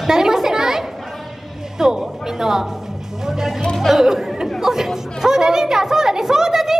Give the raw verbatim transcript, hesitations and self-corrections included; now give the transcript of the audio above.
何もしてない。どう？みんなは。うん。総社神社、そうだね、総社神。